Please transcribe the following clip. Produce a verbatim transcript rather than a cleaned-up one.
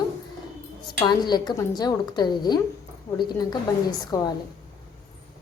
Sponge లెక్క మంచిగా ఉడుకుతుంది ఇది. ఉడికినాక బంద్ చేసుకోవాలి.